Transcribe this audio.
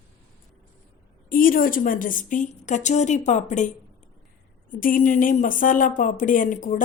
ఈరోజు మన రెసిపీ కచోరీ పాపిడి. దీనిని మసాలా పాపిడి అని కూడా